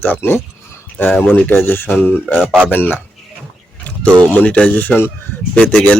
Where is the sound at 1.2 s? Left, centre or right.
Left.